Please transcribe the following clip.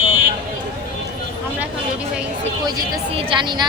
আমরা এখন রেডি হয়ে গেছি, কই যেতেছি জানি না।